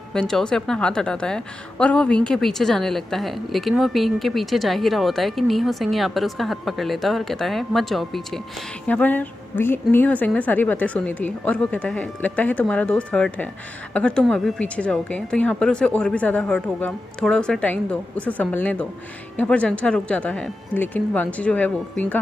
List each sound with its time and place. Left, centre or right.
0.1 s a woman's voice: centre